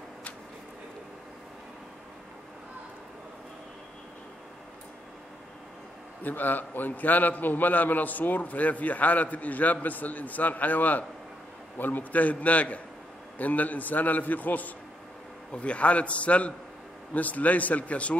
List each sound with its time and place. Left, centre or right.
6.2 s a man's voice: left